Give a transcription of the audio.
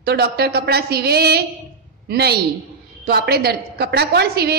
તો ડૉક્ટર કપડાં સીવે નહીં. તો આપણે કપડાં કોણ સીવે?